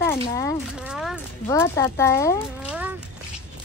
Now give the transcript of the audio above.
है ना? हाँ। बहुत आता है। हाँ।